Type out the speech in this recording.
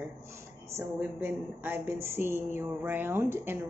So I've been seeing you around and